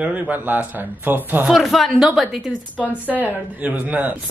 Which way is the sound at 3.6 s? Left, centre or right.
Right.